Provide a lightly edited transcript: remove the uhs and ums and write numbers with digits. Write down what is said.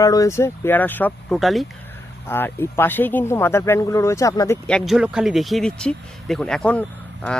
রয়েছে পেয়ারার সব টোটালি। আর এই পাশেই কিন্তু মাদার প্ল্যান্টগুলো রয়েছে, আপনাদের এক ঝলক খালি দেখিয়ে দিচ্ছি। দেখুন এখন।